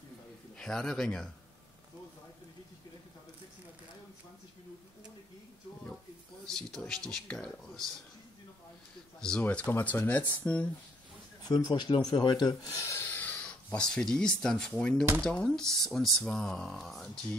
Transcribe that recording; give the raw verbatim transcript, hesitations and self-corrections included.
Herr der Ringe. Jo, sieht richtig geil aus. So, jetzt kommen wir zur letzten Filmvorstellung für heute. Was für die ist dann Freunde unter uns? Und zwar die